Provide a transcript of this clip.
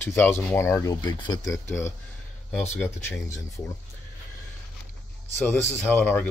2001 Argo Bigfoot that I also got the chains in for. So this is how an Argo